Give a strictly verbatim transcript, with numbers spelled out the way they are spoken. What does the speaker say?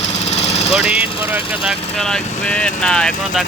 কঠিন বড় একটা ধাক্কা লাগবে না, এখনো ধাক্কা।